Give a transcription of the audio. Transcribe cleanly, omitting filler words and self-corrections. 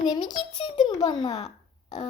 Ne mi getirdin bana?